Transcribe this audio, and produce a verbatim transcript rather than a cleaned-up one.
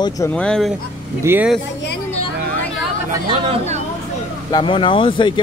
ocho, nueve, diez. La, la mona. La mona once. ¿Y qué?